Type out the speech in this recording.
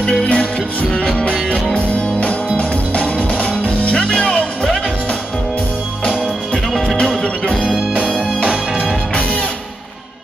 You can turn me on. Turn me on, baby. You know what to do with me, don't you?